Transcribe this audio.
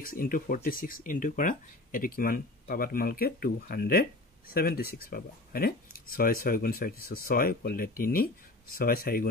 Into 46 into কৰা, এইটো কিমান পাবা তোমালোকে? 276 পাবা, হয়নে? 6 6 গুণ 6 6 কৰিলে 3, 6 4 গুণ।